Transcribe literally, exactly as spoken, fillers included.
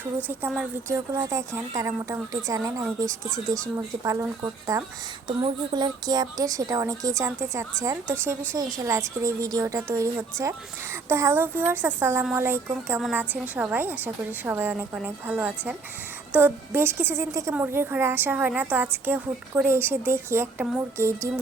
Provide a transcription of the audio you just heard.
শুরু থেকে আমার ভিডিওগুলো দেখেন তারা মোটামুটি জানেন আমি বেশ কিছু দেশি মুরগি পালন করতাম। তো মুরগিগুলোর কী আপডেট সেটা অনেকেই জানতে চাচ্ছেন, তো সে বিষয়ে ইনশাল্লাহ আজকের এই ভিডিওটা তৈরি হচ্ছে। তো হ্যালো ভিউয়ার্স, আসসালামু আলাইকুম, কেমন আছেন সবাই? আশা করি সবাই অনেক অনেক ভালো আছেন। তো বেশ কিছুদিন থেকে মুরগির ঘরে আসা হয় না, তো আজকে হুট করে এসে দেখি একটা মুরগি ডিম।